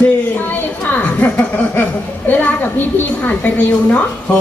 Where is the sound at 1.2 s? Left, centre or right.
Centre.